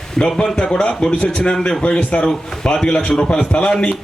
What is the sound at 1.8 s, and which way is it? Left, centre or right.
A man's voice, left.